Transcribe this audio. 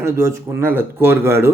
దోచుకున్న లత్కోర్గాడు.